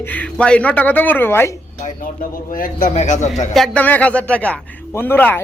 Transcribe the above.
ভাই, নটা কত পড়বে ভাই? ভাই, নটটা পড়বো একদম 1000 টাকা। একদম 1000 টাকা। বন্ধুরা।